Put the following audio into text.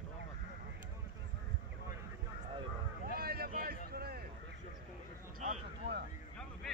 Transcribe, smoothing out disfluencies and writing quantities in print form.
Ajde, majstore! Aco, tvoja.